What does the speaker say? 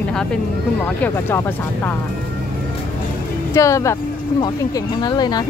นะคะเป็นคุณหมอเกี่ยวกับจอประสาทตา เจอแบบคุณหมอเก่งๆทั้งนั้นเลยนะ